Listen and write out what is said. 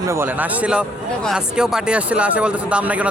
বলেন। আসছিল আজকেও পার্টি আসছিল, আসে বলতেছে দাম নাকি।